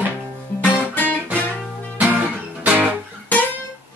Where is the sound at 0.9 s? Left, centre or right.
Left.